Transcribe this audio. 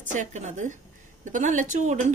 വെച്ചേക്കണത്. ഇതിപ്പോ നല്ല ചൂടുണ്ട്.